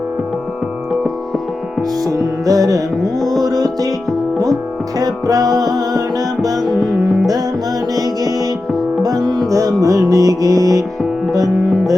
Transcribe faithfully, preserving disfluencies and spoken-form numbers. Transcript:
ಸುಂದರ ಮೂರುತಿ ಮುಖ್ಯ ಪ್ರಾಣ ಬಂದ ಮನೆಗೆ, ಬಂದ ಮನೆಗೆ, ಬಂದ.